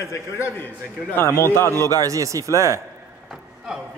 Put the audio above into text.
Esse aqui eu já vi, esse aqui eu já vi. Ah, é montado no lugarzinho assim, filé? Ah, eu